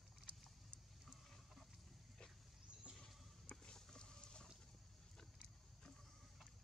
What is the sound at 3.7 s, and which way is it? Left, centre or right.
Horse, centre.